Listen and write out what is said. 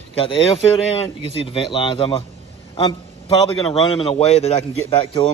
Got the air filled in. You can see the vent lines. I'm probably going to run them in a way that I can get back to them.